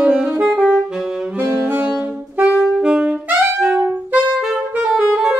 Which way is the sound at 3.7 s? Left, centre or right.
Right.